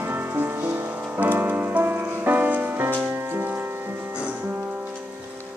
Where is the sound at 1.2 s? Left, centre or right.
Right.